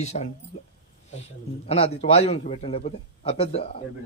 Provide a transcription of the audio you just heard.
ఈశాన్య అన్న అది వాయువంకి పెట్టండి, లేకపోతే ఆ పెద్ద.